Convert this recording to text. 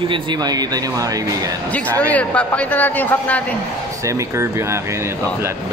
You can see, makikita niyo, mga kaibigan. Jigs, come here. Pakita natin yung cup natin. Semi-curve yung akin. Ito, flat.